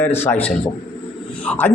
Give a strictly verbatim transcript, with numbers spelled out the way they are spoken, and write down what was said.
Sai Selvam.